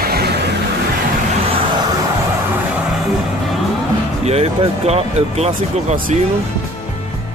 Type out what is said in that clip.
Y ahí está el clásico casino.